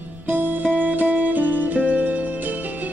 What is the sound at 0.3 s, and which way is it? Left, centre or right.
Music, right.